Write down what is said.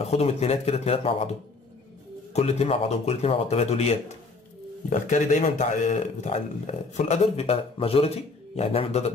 اخدهم اتنينات كده، اتنينات مع بعضهم، كل اتنين مع بعضهم، كل اتنين مع بعض، تبادليات. يبقى ال carry دايما بتاع ال full adder بيبقى majority، يعني نعمل ده.